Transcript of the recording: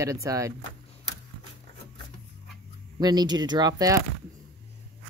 That inside. I'm going to need you to drop that.